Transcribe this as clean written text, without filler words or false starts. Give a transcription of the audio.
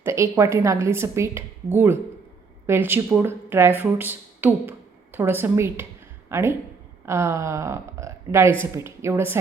तर एक वाटी नागलीचं पीठ, गूळ, वेलचीपूड, ड्रायफ्रूट्स, तूप, थोडंसं मीठ आणि डाळीचं पीठ एवढं.